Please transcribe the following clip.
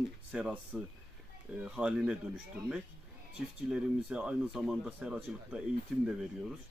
Serası haline dönüştürmek. Çiftçilerimize aynı zamanda seracılıkta eğitim de veriyoruz.